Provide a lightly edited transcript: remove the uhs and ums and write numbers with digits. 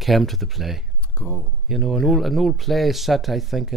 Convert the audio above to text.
came to the play. Go. You know, an old play set, I think,